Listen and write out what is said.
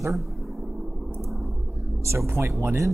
So 0.1 inch.